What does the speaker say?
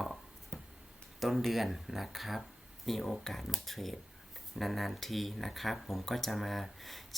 ต้นเดือนนะครับ มีโอกาสมาเทรด นานๆทีนะครับ ผมก็จะมา